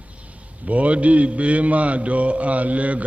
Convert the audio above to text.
ဗောဓိပေမတော် အလက္